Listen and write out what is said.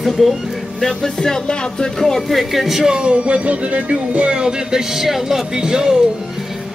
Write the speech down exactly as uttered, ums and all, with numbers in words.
Never sell out to corporate control. We're building a new world in the shell of the old.